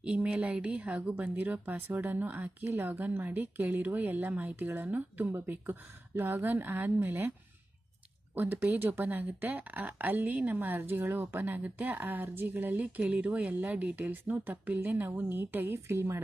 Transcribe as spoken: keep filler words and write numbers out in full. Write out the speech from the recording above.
Email I D ಹಾಗೂ ಬಂದಿರುವ ಪಾಸ್ವರ್ಡನ್ನು ಹಾಕಿ ಲಾಗನ್ ಮಾಡಿ ಕೇಳಿರುವ ಎಲ್ಲ ಮಾಹಿತಿಗಳನ್ನು ತುಂಬಬೇಕು. ಲಾಗನ್ ಆದಮೇಲೆ ಒಂದು ಪೇಜ್ ಓಪನ್ ಆಗುತ್ತೆ. ಅಲ್ಲಿ ನಮ್ಮ ಅರ್ಜಿಗಳು ಓಪನ್ ಆಗುತ್ತೆ. ಆ ಅರ್ಜಿಗಳಲ್ಲಿ ಕೇಳಿರುವ ಎಲ್ಲ ಡೀಟೇಲ್ಸ್ನು ತಪ್ಪಿಲ್ಲದೆ ನಾವು ನೀಟಾಗಿ ಫಿಲ್ ಮಾಡಬೇಕು.